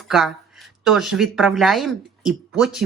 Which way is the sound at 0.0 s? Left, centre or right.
Centre.